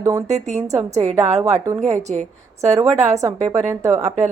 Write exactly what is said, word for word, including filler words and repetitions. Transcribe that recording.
दोन ते तीन चमचे डाळ वाटून घ्यायचे. सर्व डाळ संपेपर्यंत आपल्याला.